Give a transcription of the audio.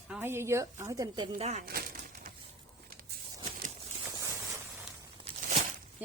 เอาให้เยอะๆ เอาให้เต็มๆได้